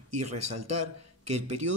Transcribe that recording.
Y resaltar que el periodo